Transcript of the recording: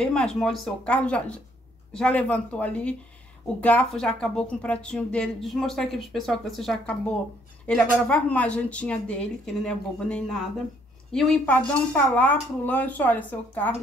Bem mais mole, seu Carlos já levantou ali o garfo, já acabou com o pratinho dele. Deixa eu mostrar aqui pro pessoal que você já acabou. Ele agora vai arrumar a jantinha dele, que ele não é bobo nem nada. E o empadão tá lá pro lanche, olha, seu Carlos.